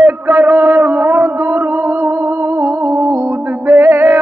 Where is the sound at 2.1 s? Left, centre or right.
Right.